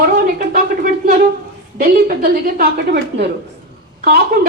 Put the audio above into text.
గౌరవాన్ని ఎక్కడ తాకట్టు పెడుతున్నారు? ఢిల్లీ పెద్దల దగ్గర తాకట్టు పెడుతున్నారు. కాకుండా.